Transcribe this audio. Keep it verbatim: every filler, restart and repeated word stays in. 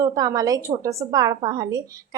होतं आम्हाला एक छोटंसं बाळ पाहाले.